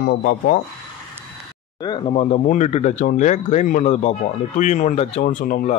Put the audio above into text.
நம்ம பார்ப்போம். நம்ம அந்த 3 லிட்டர் டச் ஓன்லேயே கிரைண்ட் பண்ணது பார்ப்போம். அந்த 2 in 1 Dutch oven சொன்னோம்ல,